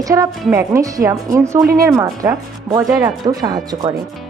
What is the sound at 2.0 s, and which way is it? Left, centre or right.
Speech, centre.